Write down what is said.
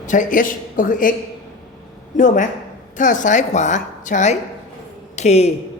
ใช้ h ก็คือ x เนื้อไหมถ้าซ้ายขวาใช้ k.